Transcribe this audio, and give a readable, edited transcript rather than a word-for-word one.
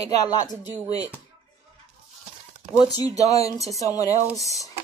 It got a lot to do with what you done to someone else.